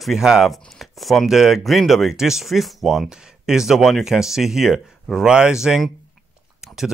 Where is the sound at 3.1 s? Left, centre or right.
Centre.